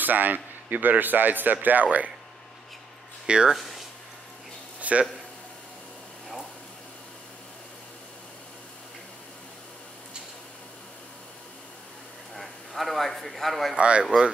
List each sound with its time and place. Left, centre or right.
0.0 s a man's voice: right
3.3 s speech: centre
3.5 s a sound: centre
4.7 s a sound: right
12.4 s speech: centre
13.7 s speech: right